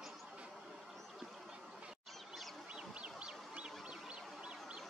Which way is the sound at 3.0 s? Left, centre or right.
Right.